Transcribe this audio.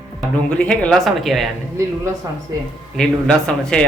ડુંગળી છે કે લસણ કહેવાય આને? લીલું લસણ છે. લીલું લસણ છે.